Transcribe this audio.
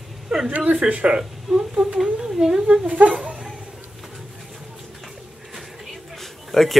A jellyfish hat. Okay.